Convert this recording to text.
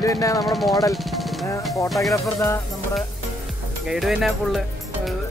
പിന്നെ നമ്മുടെ മോഡൽ, പിന്നെ ഫോട്ടോഗ്രാഫർ, നമ്മുടെ ഗൈഡ്, പിന്നെ ഫുള്ള്.